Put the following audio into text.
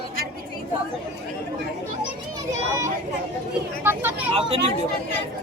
लावतो.